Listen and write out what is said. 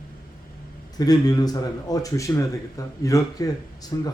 들이미는 사람이 조심해야 되겠다 이렇게 생각.